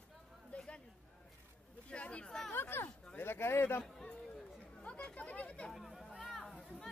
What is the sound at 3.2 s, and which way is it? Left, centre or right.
Bird, left.